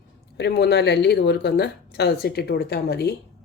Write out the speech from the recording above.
ഒരു 3-4 അല്ലി ഇതുപോലൊന്ന് ചതച്ചിട്ടിട്ട് കൊടുത്താൽ മതി.